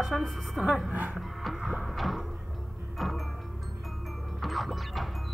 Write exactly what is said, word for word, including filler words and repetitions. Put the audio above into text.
Achando isso estranho.